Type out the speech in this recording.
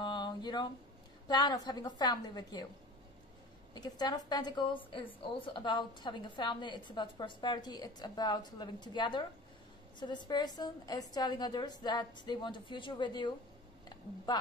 plan of having a family with you. Because Ten of Pentacles is also about having a family, it's about prosperity, it's about living together. So this person is telling others that they want a future with you, but